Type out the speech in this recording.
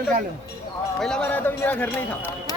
पहला बार आया तो मेरा घर नहीं था।